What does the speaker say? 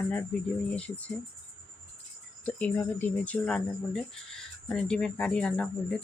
রান্নার ভিডিও নিয়ে এসেছে। তো এইভাবে ডিমের ঝোল রান্না করলে, মানে ডিমের কারি রান্না করলে।